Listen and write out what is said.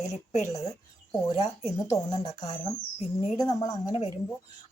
ഇപ്പോൾ ഉള്ളത് പോരാ എന്ന് തോന്നണ്ട. കാരണം പിന്നീട് നമ്മൾ അങ്ങനെ വരുമ്പോൾ.